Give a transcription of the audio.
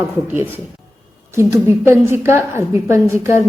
ঘটিয়েছে। কিন্তু বিপঞ্জিকা আর বিপঞ্জিকার